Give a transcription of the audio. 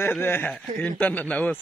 Re, intan na.